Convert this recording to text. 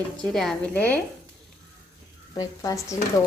വെച്ച് രാവിലെ ബ്രേക്ക്ഫാസ്റ്റിന്.